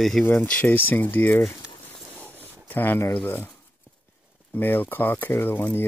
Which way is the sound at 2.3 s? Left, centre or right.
Right.